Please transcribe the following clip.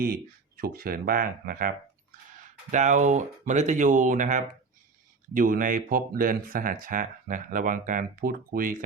ฉุกเฉินบ้างนะครับ ดาวมฤตยูนะครับ อยู่ในภพเรือนสหัชชะนะระวังการพูดคุย